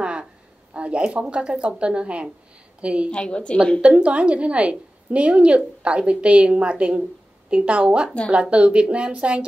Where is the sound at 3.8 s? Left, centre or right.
Right.